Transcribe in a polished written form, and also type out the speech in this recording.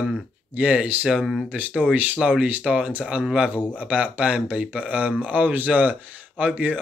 Yeah, it's the story's slowly starting to unravel about Bambi. But I hope you.